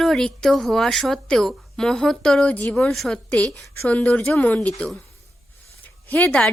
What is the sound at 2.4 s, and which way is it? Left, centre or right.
Speech, left.